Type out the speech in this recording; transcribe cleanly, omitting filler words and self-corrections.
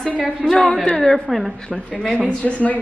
Sick after you No, they're fine actually. Maybe it's just my.